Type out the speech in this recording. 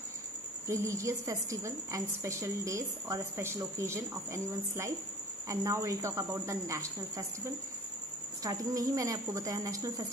Religious festival and special days or a special occasion of anyone's life. And now we'll talk about the national festival. Starting में ही मैंने आपको बताया national festival.